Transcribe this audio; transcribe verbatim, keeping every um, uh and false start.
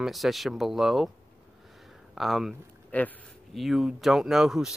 Comment section below. Um, if you don't know who